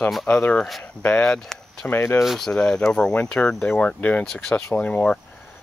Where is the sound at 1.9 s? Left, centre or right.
Left.